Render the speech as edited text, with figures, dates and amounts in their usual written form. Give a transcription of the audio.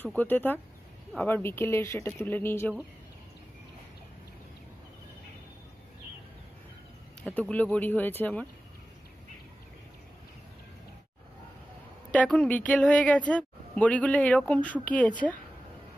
শুকোতে থাক, আবার বিকেলে এসে এটা তুলে নিয়ে যাব। এতগুলো বড়ি হয়েছে আমার। তো এখন বিকেল হয়ে গেছে, বড়িগুলো এরকম শুকিয়েছে।